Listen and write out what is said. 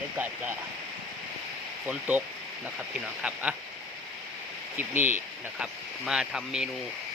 รยากาศก็ ฝนตกนะครับพี่น้องครับอ่ะ คลิปนี้นะครับ มาทำเมนู